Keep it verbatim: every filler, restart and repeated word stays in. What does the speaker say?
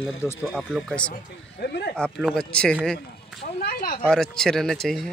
दोस्तों, आप लोग कैसे हो? आप लोग अच्छे हैं और अच्छे रहना चाहिए।